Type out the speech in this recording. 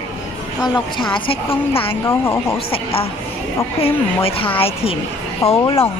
個綠茶戚風蛋糕好好食啊，個 cream 唔會太甜，好濃。